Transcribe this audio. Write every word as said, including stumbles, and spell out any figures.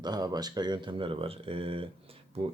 Daha başka yöntemleri var. E, bu.